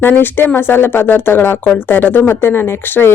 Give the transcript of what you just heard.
ನಾನು ಇಷ್ಟೇ ಮಸಾಲೆ ಪದಾರ್ಥಗಳು ಹಾಕ್ಕೊಳ್ತಾ ಇರೋದು. ಮತ್ತು ನಾನು ಎಕ್ಸ್ಟ್ರಾ.